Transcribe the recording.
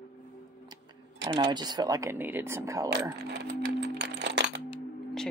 I don't know, I just felt like it needed some color.